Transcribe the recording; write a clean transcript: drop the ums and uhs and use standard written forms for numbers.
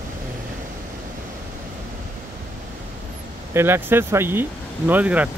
El acceso allí no es gratuito.